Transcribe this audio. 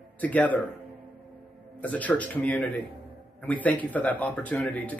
together as a church community. And we thank you for that opportunity to